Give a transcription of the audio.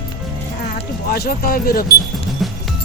হ্যাঁ, একটু বয়স হোক তবে বেরোবে।